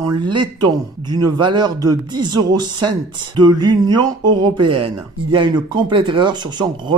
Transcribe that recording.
Laiton d'une valeur de 10 eurocents de l'Union européenne. Il y a une complète erreur sur son